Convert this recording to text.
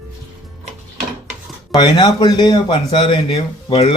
പൈനാപ്പിളിന്റെയും പഞ്ചസാരേന്റെയും വെള്ളം.